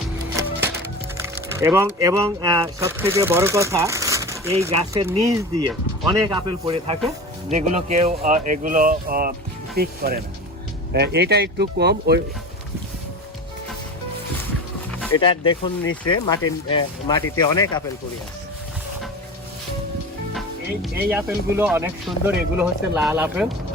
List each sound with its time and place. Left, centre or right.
0.3 s speech: centre; by 12.2 s right
15.2 s speech: centre
20.8 s speech: centre